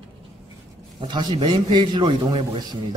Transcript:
다시 메인 페이지로 이동해 보겠습니다.